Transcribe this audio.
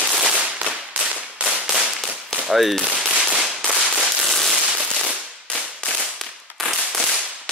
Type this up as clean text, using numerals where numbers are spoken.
Ai.